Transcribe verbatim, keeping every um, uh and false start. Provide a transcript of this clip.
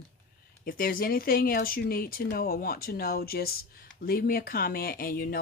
If there's anything else you need to know or want to know, just leave me a comment and you know.